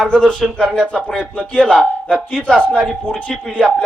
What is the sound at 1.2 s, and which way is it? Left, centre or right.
Speech, left.